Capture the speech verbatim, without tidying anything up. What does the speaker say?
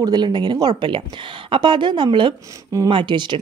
കൂടുതലുണ്ടെങ്കിലും കുഴപ്പമില്ല. അപ്പോൾ അത് നമ്മൾ മാറ്റി വെച്ചിട്ടുണ്ട്.